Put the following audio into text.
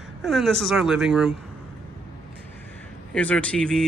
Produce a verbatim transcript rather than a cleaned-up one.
And then this is our living room. Here's our T V.